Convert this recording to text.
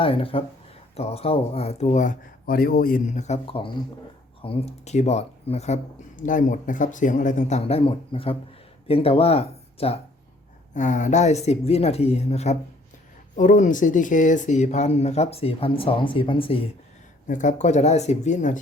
นะครับ ต่อเข้าตัว Audio in นะครับของคีย์บอร์ดนะครับ ได้หมดนะครับ เสียงอะไรต่างๆ ได้หมดนะครับ เพียงแต่ว่าจะ ได้ 10 วินาทีนะครับ รุ่น CTK 4000 นะครับ 4002 4004 นะครับ ก็จะได้ 10 วินาที